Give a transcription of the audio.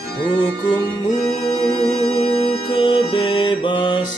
Hukum-Mu kebebasan.